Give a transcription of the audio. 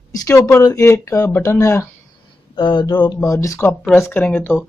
इसके ऊपर एक बटन है जो जिसको आप प्रेस करेंगे तो।